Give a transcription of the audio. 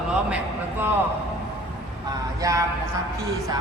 ล้อแม็กแล้วก็ ยางนะครับที่สา